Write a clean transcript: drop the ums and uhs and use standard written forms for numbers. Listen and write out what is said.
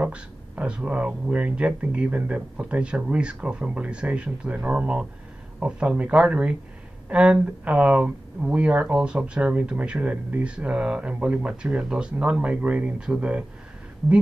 As we're injecting, given the potential risk of embolization to the normal ophthalmic artery. And we are also observing to make sure that this embolic material does not migrate into the